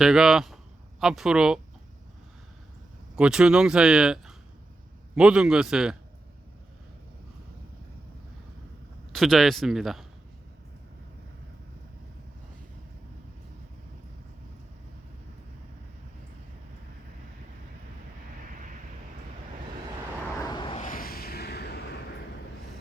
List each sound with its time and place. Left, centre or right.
0.0 s speech: centre
3.2 s speech: centre
9.1 s speech: centre
20.4 s vehicle: centre
20.8 s a sound: left